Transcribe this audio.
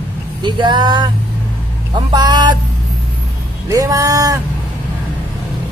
3, 4, 5.